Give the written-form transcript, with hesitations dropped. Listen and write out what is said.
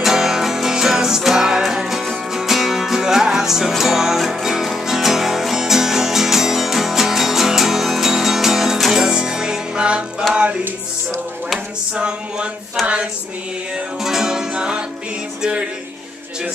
Just like a glass of water. Just clean my body so when someone finds me, it will not be dirty. Just